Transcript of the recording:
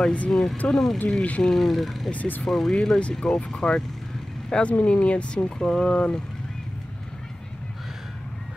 Boyzinho, tudo dirigindo esses four-wheelers e golf cart. É as menininhas de 5 anos.